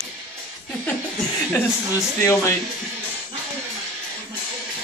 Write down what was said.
This is a stalemate.